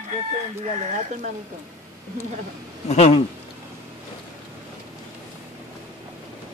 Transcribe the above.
Dios te bendiga, le da a tu hermanito.